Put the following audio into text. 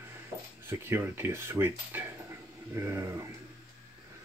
Security Suite.